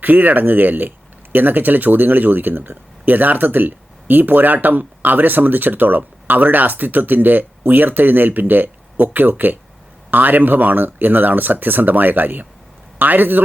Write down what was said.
കീഴടങ്ങുകയല്ലേ എന്നൊക്കെ ചില ചോദ്യങ്ങൾ ചോദിക്കുന്നുണ്ട്. യഥാർത്ഥത്തിൽ ഈ പോരാട്ടം അവരെ സംബന്ധിച്ചിടത്തോളം അവരുടെ അസ്തിത്വത്തിന്റെ ഉയർത്തെഴുന്നേൽപ്പിന്റെ ഒക്കെ ആരംഭമാണ് എന്നതാണ് സത്യസന്ധമായ കാര്യം.